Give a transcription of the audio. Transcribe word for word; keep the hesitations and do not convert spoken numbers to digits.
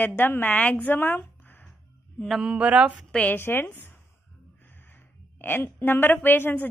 The maximum number of patients, number of patients.